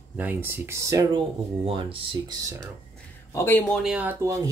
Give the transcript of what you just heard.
960 ug 160. Okay, mo niya ato ang.